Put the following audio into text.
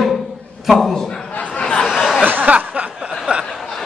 Por favor.